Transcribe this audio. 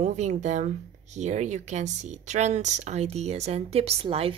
Moving them here, you can see trends, ideas and tips, live.